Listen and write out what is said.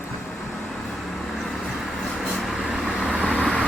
(no speech)